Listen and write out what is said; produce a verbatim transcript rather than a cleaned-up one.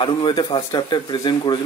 দারুণ ওয়েতে ফার্স্ট হাফটা প্রেজেন্ট করেছিল।